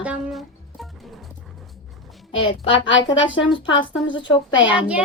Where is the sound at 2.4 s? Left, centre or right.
Left.